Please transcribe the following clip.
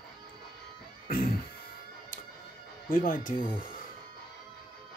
We might do.